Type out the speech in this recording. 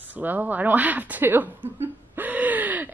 Well, I don't have to.